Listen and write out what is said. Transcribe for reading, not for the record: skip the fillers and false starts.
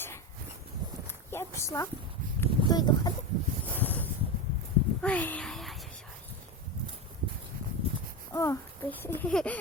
Я пішла. Йду до хати. Ой-ой-ой-ой. О,